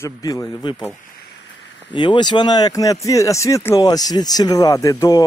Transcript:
Білий випав. І ось вона як не освітлювалась від сільради до.